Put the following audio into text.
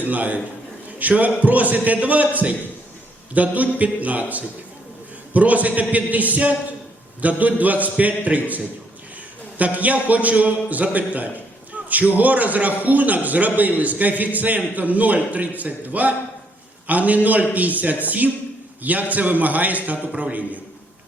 Знають, що просите 20, дадуть 15. Просите 50, дадуть 25-30. Так я хочу запитати, чого розрахунок зробили з коефіцієнтом 0,32, а не 0,57, як це вимагає статуправління?